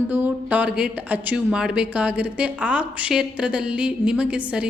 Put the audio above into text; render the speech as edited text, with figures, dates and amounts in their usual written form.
ಒಂದು target achieve ಮಾಡಬೇಕಾಗಿರುತ್ತೆ. ಆ ಕ್ಷೇತ್ರದಲ್ಲಿ ನಿಮಗೆ ಸರಿ.